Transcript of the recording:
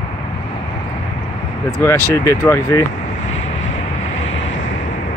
Let's go Rachid, bientôt arrivé.